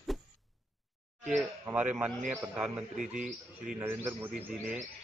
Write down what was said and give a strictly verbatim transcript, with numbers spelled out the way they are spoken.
कि हमारे माननीय प्रधानमंत्री जी श्री नरेंद्र मोदी जी ने।